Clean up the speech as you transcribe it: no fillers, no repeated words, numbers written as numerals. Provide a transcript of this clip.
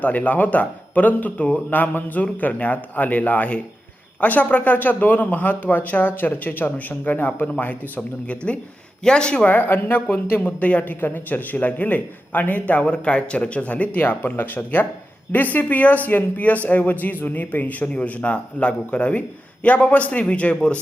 आलेला होता, परंतु तो नामंजूर करण्यात आलेला आहे. अशा प्रकारच्या दोन महत्त्वाच्या चर्चेच्या अनुषंगाने आपण माहिती समजून घेतली. याशिवाय अन्य कोणते मुद्दे या ठिकाणी चर्चेला गेले आणि त्यावर काय चर्चा झाली ते आपण लक्षात घ्या. DCPS NPS ऐवजी जुनी पेन्शन योजना लागू करावी, याबाबत श्री विजय बोरसे.